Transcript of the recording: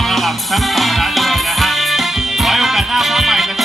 ลำทั้งสองคณะด้วยนะฮะ ไว้โอกาสหน้าฟ้าใหม่นะ